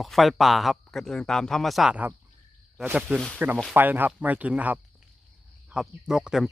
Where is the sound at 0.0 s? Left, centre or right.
Centre.